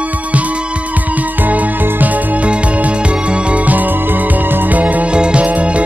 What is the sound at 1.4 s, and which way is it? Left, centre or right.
Music, right.